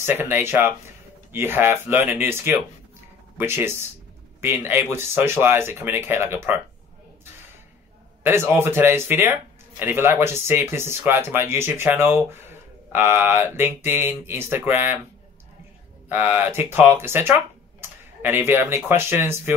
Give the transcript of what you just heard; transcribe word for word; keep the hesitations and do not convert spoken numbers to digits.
Second nature, you have learned a new skill, which is being able to socialize and communicate like a pro. That is all for today's video. And if you like what you see, please subscribe to my YouTube channel, uh, LinkedIn, Instagram, uh, TikTok, et cetera. And if you have any questions, feel